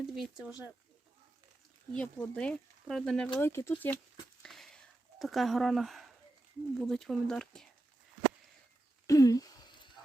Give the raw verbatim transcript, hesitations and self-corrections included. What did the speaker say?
Дивіться, вже є плоди, правда, невеликі. Тут є така грона, будуть помідорки.